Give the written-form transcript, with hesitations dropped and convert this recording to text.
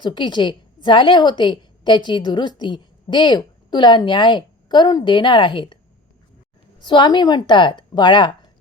चुकीचे झाले होते त्याची दुरुस्ती देव तुला न्याय करून देणार आहेत. स्वामी म्हणतात, बाळा.